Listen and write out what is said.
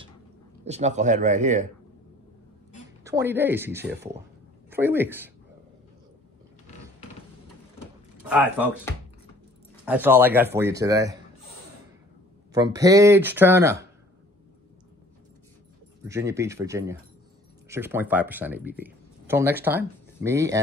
This knucklehead right here, 20 days he's here for. 3 weeks. All right, folks. That's all I got for you today. From Pageturner, Virginia Beach, Virginia, 6.5% ABV. Until next time, me and